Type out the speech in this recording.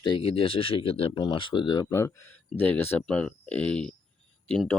টাকা কেজি আসে, সেই ক্ষেত্রে আপনার মাছ করে দেবে আপনার দেখা গেছে আপনার এই 3 টন।